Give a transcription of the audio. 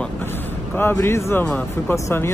Qual a brisa, mano? Fui pra salinha.